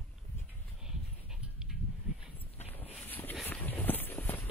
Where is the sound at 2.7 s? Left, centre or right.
Left.